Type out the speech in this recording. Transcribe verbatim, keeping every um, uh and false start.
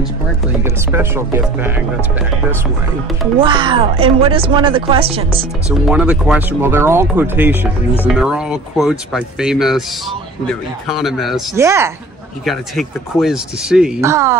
Correctly, you get a special gift bag that's back this way. Wow. And what is one of the questions? So one of the questions, well, they're all quotations and they're all quotes by famous, you know, economists. Yeah. You got to take the quiz to see. Oh.